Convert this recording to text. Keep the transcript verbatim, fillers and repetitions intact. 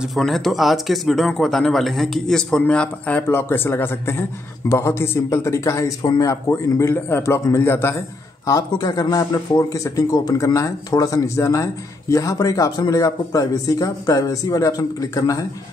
Phone है। तो आज के इस वीडियो में आपको बताने वाले हैं कि इस फ़ोन में आप ऐप लॉक कैसे लगा सकते हैं। बहुत ही सिंपल तरीका है। इस फ़ोन में आपको inbuilt app lock मिल जाता है। आपको क्या करना है, अपने फ़ोन की सेटिंग को ओपन करना है, थोड़ा सा नीचे जाना है। यहाँ पर एक ऑप्शन मिलेगा आपको प्राइवेसी का, प्राइवेसी वाले ऑप्शन पर क्लिक करना है।